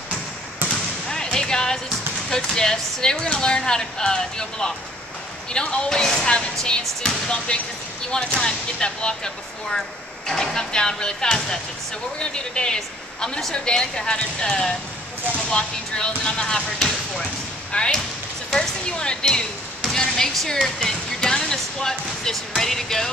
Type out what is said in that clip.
Alright, hey guys, it's Coach Jess. Today we're going to learn how to do a block. You don't always have a chance to bump it because you want to try and get that block up before it comes down really fast at you. So what we're going to do today is I'm going to show Danica how to perform a blocking drill, and then I'm going to have her do it for us. Alright? So first thing you want to do is you want to make sure that you're down in a squat position, ready to go.